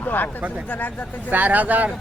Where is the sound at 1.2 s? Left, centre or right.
Right.